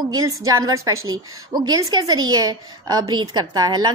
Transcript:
Gills, जानवर specially वो gills के ज़रिए ब्रीथ करता है।